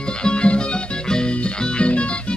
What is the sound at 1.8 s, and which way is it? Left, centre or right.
Music, left.